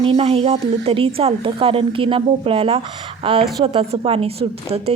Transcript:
नाही घातलं तरी चालतं, कारण की ना भोपळ्याला स्वतःचं पाणी सुटतं. ते.